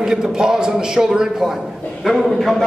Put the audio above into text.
Get the pause on the shoulder incline. Then we would come back.